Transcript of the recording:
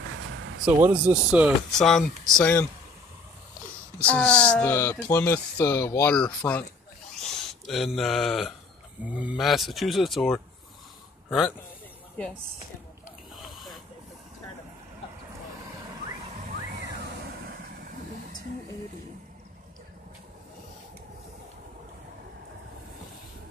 So what is this sign saying? This is the Plymouth waterfront in Massachusetts, or right? Yes. 1880.